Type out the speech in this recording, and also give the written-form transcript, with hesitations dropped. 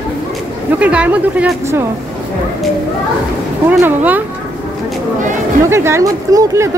লোকের গায়ের মধ্যে উঠে যাচ্ছ, করো না বাবা, লোকের গায়ের মধ্যে তুমি উঠলে তো।